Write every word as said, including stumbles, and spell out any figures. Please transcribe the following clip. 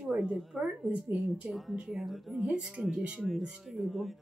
That Bert was being taken care of and his condition was stable.